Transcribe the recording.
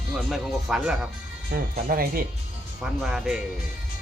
งวดไม่ผมก็ฝันแล้วครับ ฝันว่าไงพี่ ฝันว่าได้